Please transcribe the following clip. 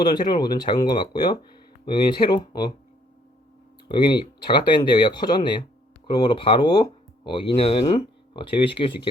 보든 세로로 보든 작은 거 맞고요. 여기는 세로, 여기는 작았다 했는데 여기가 커졌네요. 그러므로 바로 2는 제외시킬 수 있겠.